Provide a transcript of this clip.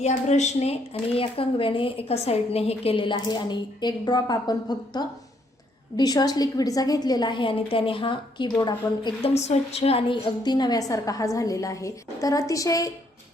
या ब्रशने आणि या कंगव्याने एका साईडने हे केलेलं आहे आणि एक ड्रॉप आपण फक्त डिशवॉश लिक्विडचा घेतलेला आहे आणि त्याने हा कीबोर्ड आपण एकदम स्वच्छ आणि अगदी नव्यासारखा हा झालेला आहे. तर अतिशय.